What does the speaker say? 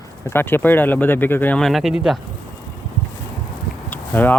કાઠિયા પડ્યા એટલે બધા ભેગા કરી હમણાં નાખી દીધા. હવે.